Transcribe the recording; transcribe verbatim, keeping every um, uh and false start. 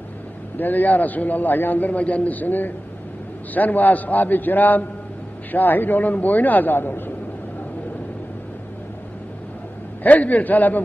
Dedi ya Resulallah, yandırma kendisini. Sen ve ashab-ı kiram şahit olun, boynu azad olsun. Hiçbir talebim.